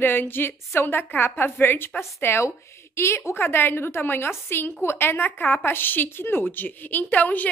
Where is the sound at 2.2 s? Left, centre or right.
Left.